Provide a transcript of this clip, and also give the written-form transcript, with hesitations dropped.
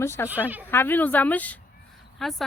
Hasan. Havin uzamış. Hasan.